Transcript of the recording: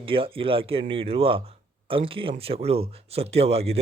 ಇಲಾಖೆ ನೀಡಿರುವ ಅಂಕಿಅಂಶಗಳು ಸತ್ಯವಾಗಿದೆ.